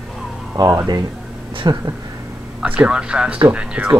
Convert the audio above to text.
Oh, dang. Let's go. Let's go. Let's go.